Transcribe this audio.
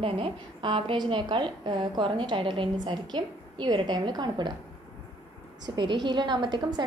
തന്നെ ആവറേജിനേക്കാൾ കുറഞ്ഞ tidal ranges ആയിരിക്കും ഈ ഒരു ടൈമിൽ കാണപ്പെടുക. സോ പെരിഹീലിയൻ ആകുമ്പോഴത്തേക്കും.